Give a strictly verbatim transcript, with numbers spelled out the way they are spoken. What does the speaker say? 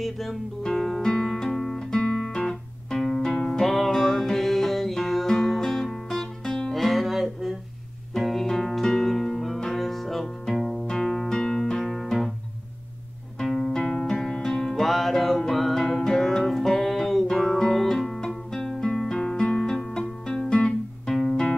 Them blue for me and you. And I think to myself, what a wonderful world.